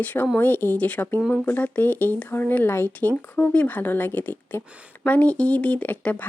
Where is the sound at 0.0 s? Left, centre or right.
Left.